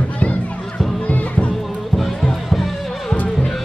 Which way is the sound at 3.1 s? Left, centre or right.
Left.